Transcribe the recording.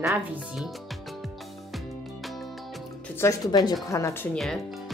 Na wizji. Czy coś tu będzie, kochana, czy nie?